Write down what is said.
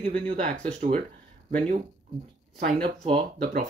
Given you the access to it when you sign up for the